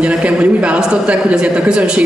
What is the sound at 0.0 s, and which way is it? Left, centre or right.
A woman's voice, right.